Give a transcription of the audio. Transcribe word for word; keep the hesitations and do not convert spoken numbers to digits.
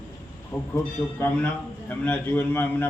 ખૂબ ખૂબ શુભકામના એમના જીવનમાં, એમના.